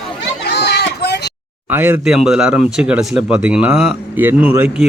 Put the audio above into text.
1050 ஆரம்பித்து கடைசியில் பார்த்தீங்கன்னா 800 ரூவாய்க்கு.